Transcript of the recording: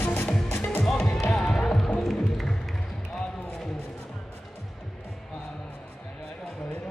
Oke, ya. Aduh.